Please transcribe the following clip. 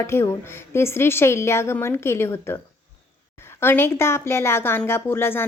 ठेवून ते श्रीशैल्यागमन केले होतं. अनेकदा आपल्याला गाणगापूरला.